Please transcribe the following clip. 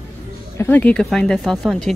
I feel like you could find this also in